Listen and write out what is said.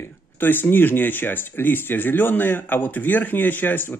То есть нижняя часть листья зеленые, а вот верхняя часть, вот.